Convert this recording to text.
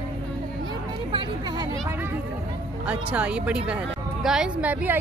ये मेरी बड़ी बहन है, बड़ी दीदी है। अच्छा, ये बड़ी बहन है। गाइस मैं भी आई।